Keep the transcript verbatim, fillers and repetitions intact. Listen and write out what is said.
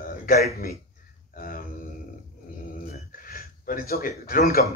Guide me, but it's okay, don't come.